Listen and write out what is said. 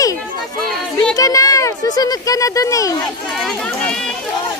Dun ka na! Susunod ka na dun eh.